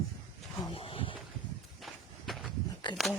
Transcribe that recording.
Вон. Накидала.